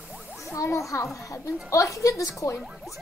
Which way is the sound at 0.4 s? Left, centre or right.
Left.